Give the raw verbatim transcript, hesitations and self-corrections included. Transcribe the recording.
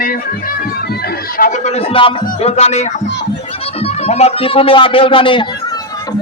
Sajedul Islam Beldani, Mohammad Tipu Mia Beldani.